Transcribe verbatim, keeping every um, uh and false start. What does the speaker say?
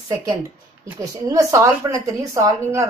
Second equation. இன்னும் solve பண்ண தெரியும். சால்விங்லாம்.